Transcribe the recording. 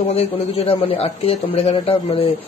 তোমাদের কোনো কিছু একটা মানে আটকে যায়, তোমরা এখানে একটা মানে।